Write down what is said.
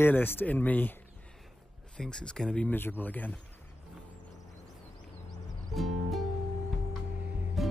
Realist in me thinks it's going to be miserable again.